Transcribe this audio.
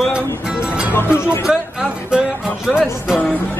Toujours prêt à faire un geste.